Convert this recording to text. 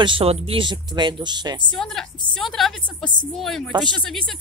Больше вот ближе к твоей душе. Все нравится по-своему. Это еще зависит.